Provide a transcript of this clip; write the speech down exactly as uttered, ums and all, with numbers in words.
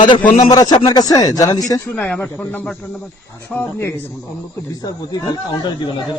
তাদের phone number আছে আপনার কাছে জানা দিছে? কিচ্ছু নাই, আমার phone number tone number সব নিয়ে গেছে। বিচারপতি কাউন্টার দিবে না।